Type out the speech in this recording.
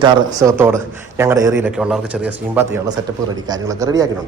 സേത്തോട് ഞങ്ങളുടെ ഏരിയയിലൊക്കെ ഉള്ളവർക്ക് ചെറിയ സ്റ്റീം ബാത്ത് ചെയ്യാനുള്ള സെറ്റപ്പ് റെഡി കാര്യങ്ങളൊക്കെ റെഡിയാക്കിയിട്ടുണ്ട്.